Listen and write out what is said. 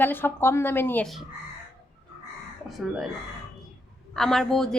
সব কম দামে নিয়ে আসে, পছন্দ হয় না। আমার বউ।